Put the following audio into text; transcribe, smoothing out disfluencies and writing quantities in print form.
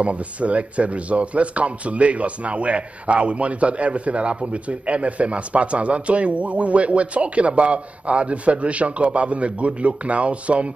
Some of the selected results. Let's come to Lagos now, where we monitored everything that happened between MFM and Spartans. And Toyin, we're talking about the Federation Cup having a good look now. Some